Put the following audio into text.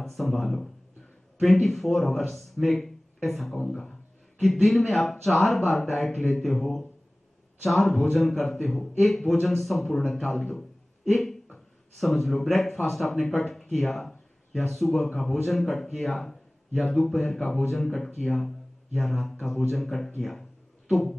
संभालो। 24 आवर्स मैं ऐसा कहूंगा कि दिन में आप 4 बार डाइट लेते हो, 4 भोजन करते हो, एक भोजन संपूर्ण टाल दो। एक समझ लो ब्रेकफास्ट आपने कट किया, या सुबह का भोजन कट किया, या दोपहर का भोजन कट किया, या रात का भोजन कट किया, तो।